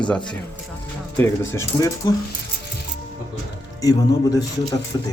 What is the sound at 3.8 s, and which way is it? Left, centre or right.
Speech, centre.